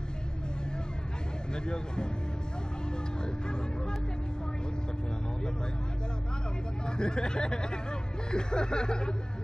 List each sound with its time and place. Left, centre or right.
1.5 s snicker: left
7.0 s snicker: left